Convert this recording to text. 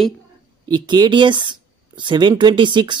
ఈ KDS 726.